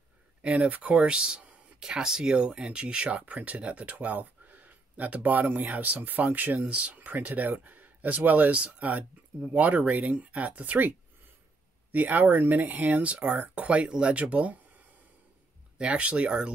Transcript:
And of course, Casio and G-Shock printed at the 12. At the bottom, we have some functions printed out, as well as water rating at the 3. The hour and minute hands are quite legible. They actually are